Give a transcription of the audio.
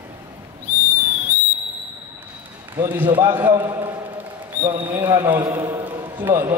Đội tỷ số 3-0, vận động viên Hà Nội, xin lỗi.